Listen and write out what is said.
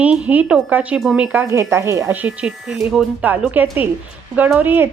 ही टोकाची भूमिका घेत आहे, अशी चिठ्ठी लिहून तालुक्यातील गणोरी.